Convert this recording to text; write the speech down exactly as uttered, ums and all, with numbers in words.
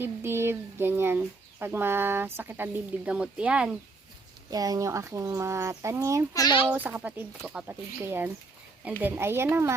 Dibdib, ganyan. Pag masakit ang dibdib, gamot yan. Yan yung aking mga tanim. Hello sa kapatid ko. Kapatid ko yan. And then, ayan naman.